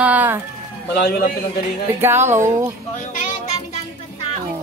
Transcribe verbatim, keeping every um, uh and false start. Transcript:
Malayo lang pinanggalingan. Regalo. Tayo, dami-dami pang tao.